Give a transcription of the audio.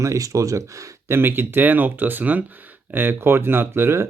Eşit olacak. Demek ki D noktasının koordinatları.